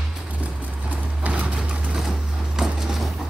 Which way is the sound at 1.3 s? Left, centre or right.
Centre.